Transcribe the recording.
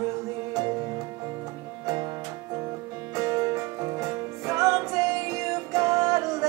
Someday you've gotta